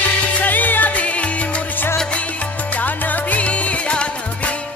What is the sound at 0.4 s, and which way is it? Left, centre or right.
Music, left.